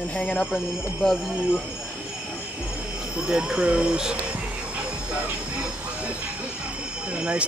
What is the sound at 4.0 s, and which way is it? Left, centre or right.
Vehicle, centre.